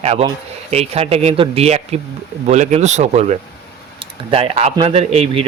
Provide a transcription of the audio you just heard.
এবং এইখানটা কিন্তু ডিঅ্যাক্টিভ বলে কিন্তু শো করবে। তাই আপনাদের এই ভিডিও।